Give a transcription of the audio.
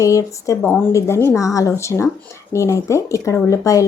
చేస్తే బాగుండిద్దని నా ఆలోచన. నేనైతే ఇక్కడ ఉల్లిపాయలు.